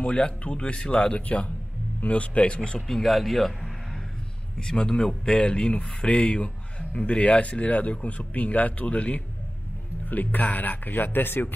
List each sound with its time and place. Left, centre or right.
0.0 s speech: left
2.9 s speech: centre
4.6 s speech: centre; by 11.5 s left